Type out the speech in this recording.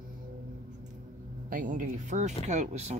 You can do your first coat with some